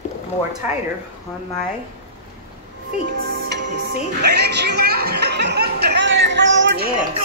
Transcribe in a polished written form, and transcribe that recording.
More tighter on my feet. You see? Yeah.